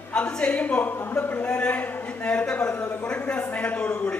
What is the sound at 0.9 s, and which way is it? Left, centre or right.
Speech, left.